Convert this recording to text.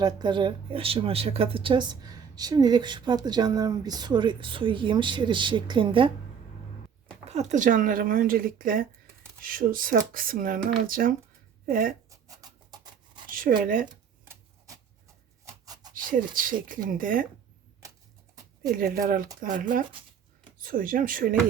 Baharatları aşama aşama katacağız. Şimdilik şu patlıcanlarımı bir soyayım şerit şeklinde. Patlıcanlarımı öncelikle şu sap kısımlarını alacağım ve şöyle şerit şeklinde belirli aralıklarla soyacağım. Şöyle.